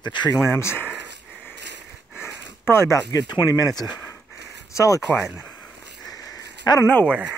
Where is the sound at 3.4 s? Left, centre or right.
Left.